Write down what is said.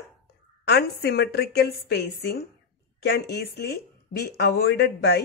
Unsymmetrical spacing can easily be avoided by